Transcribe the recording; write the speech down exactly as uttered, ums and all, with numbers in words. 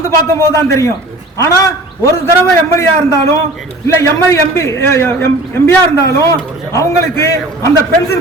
பார்க்கும்போது தான் தெரியும். ஆனா ஒரு தடவை எம்எல்ஏ இருந்தாலும் இல்ல எம்எல்ஏ எம்பி எம்பியா இருந்தாலும் அவங்களுக்கு அந்த பென்ஷன்.